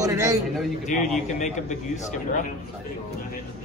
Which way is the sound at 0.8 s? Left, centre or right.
Left.